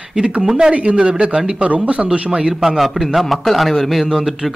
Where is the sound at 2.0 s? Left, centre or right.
Right.